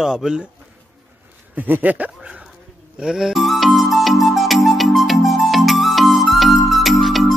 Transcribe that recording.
Bele.